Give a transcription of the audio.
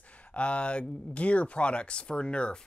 gear products for Nerf.